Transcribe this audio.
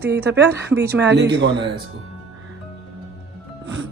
यही था प्यार, बीच में आ गई। लेके कौन आया इसको?